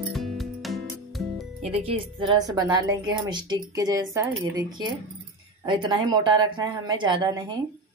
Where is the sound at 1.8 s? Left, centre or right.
Right.